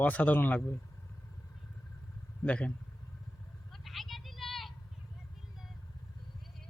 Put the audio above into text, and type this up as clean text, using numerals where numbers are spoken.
অসাধারণ লাগবে। দেখেন।